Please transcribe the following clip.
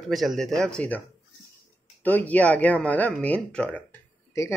पे चल देते हैं अब सीधा। तो ये आ गया हमारा मेन प्रोडक्ट, ठीक है।